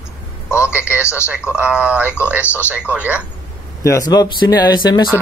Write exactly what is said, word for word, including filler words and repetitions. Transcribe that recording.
Okey, okay, esok saya uh, esok saya call ya. Ya, sebab sini S M S sudah.